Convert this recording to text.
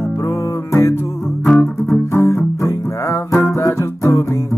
Prometo. Bem, na verdade eu tô mentindo.